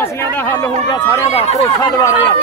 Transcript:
مسئلیاں دا حل ہوؤ گا ساریاں دا بھروسہ دوا رہے آ۔